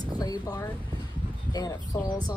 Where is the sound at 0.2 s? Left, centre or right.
Centre.